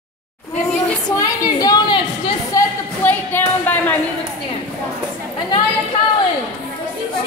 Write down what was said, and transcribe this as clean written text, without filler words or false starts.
If you decline your donuts, just set the plate down by my music stand. Anaya Collins.